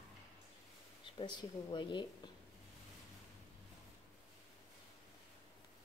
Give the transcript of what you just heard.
Je sais pas si vous voyez.